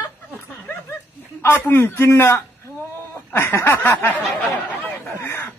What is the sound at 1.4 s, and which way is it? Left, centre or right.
A man's voice, left.